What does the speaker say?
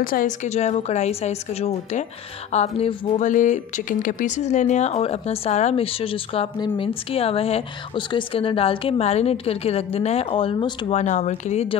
Size के जो है वो कढ़ाई साइज़ के जो होते हैं, आपने वो वाले चिकन के पीसेस लेने हैं और अपना सारा मिक्सचर जिसको आपने मिन्स किया हुआ है उसको इसके अंदर डाल के मैरिनेट करके रख देना है ऑलमोस्ट 1 our के लिए। जब